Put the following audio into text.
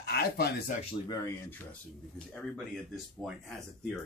I find this actually very interesting because everybody at this point has a theory.